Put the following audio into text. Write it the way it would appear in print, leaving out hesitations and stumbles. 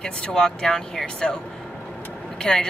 To walk down here, so can I